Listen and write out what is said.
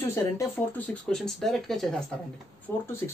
చూసారంటే 4 to 6 questions డైరెక్ట్గా చేసేస్తారండి. 4 to 6.